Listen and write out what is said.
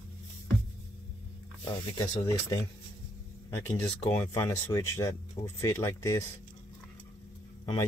Because of this thing, I can just go and find a switch that will fit like this. I might